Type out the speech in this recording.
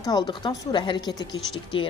Aldıqdan sonra hərəkətə keçdik, deyir.